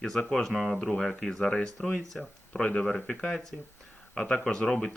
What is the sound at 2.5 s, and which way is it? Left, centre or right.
Speech, left.